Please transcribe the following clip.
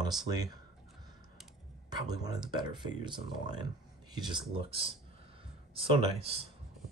Honestly, probably one of the better figures in the line. He just looks so nice.